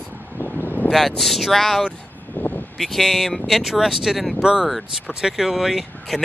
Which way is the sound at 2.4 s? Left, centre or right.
Left.